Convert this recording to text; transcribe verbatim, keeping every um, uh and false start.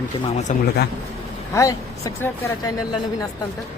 आमच्या मामाचा मुलगा. हाय, सबस्क्राईब करा चॅनलला नवीन असताना तर.